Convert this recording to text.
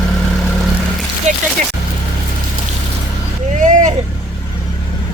Check, check, check. Eh!